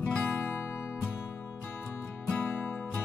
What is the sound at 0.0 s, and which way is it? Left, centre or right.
Music, left.